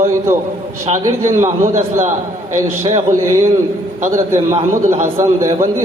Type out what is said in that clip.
হইতো। শাগির যেন মাহমুদ আসলা, এই শেখুল হিন্দ হযরত মাহমুদুল হাসান দেওবন্দি।